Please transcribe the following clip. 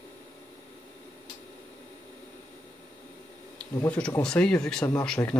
Donc moi ce que je te conseille, vu que ça marche avec